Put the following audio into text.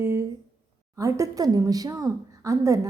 அடுத்த நிமிஷம் அந்த